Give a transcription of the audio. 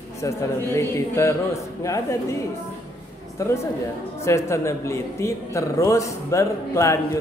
Sustainability terus, nggak ada di terus saja. Sustainability terus berkelanjutan.